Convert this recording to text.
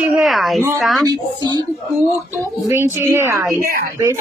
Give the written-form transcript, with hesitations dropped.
Reais, tá? 25, curto, R$ 20.